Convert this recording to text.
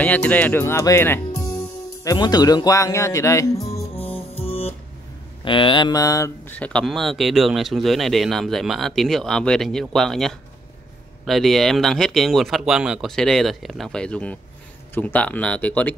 Nhá, thì đây là đường AV này. Đây muốn thử đường quang nhá, thì đây em sẽ cắm cái đường này xuống dưới này để làm giải mã tín hiệu AV thành tín hiệu quang nhá. Đây thì em đang hết cái nguồn phát quang là có CD rồi, thì em đang phải dùng tạm là cái con.